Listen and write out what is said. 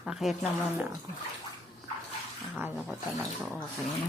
Akyat na muna ako. Akala ko talaga okay na.